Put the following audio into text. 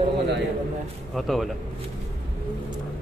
Wala yan. Ito wala.